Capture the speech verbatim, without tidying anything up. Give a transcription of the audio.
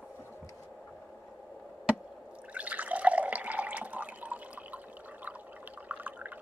(no speech)